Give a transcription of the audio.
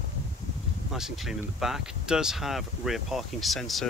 Nice and clean in the back. Does have rear parking sensors.